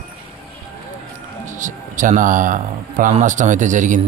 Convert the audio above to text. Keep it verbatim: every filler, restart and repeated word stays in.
చాలా ప్రాణ నష్టం అయితే జరిగింది.